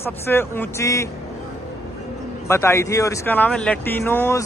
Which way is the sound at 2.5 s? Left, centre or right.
Centre.